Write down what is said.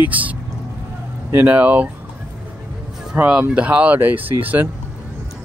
Weeks, you know, from the holiday season.